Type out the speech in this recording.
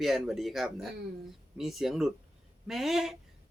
พี่แอนสวัสดีครับนะ มีเสียงหลุด แม่